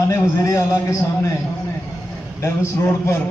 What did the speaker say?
वज़ीर आला के सामने डेविस रोड पर।